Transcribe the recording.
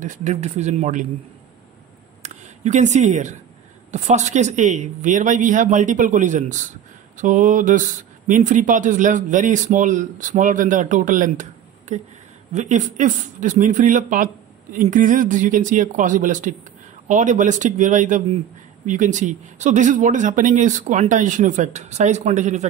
This drift diffusion modeling. You can see here the first case A, whereby we have multiple collisions. So this mean free path is less, very small, smaller than the total length. Okay, if this mean free path increases, this you can see a quasi ballistic or a ballistic whereby the you can see. So this is what is happening is quantization effect, size quantization effect.